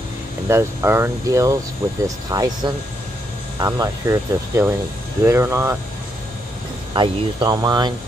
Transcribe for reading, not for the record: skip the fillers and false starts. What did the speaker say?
And those urn deals with this Tyson, I'm not sure if they're still any good or not. I used all mine.